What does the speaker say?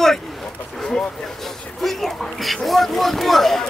Вот, вот, вот.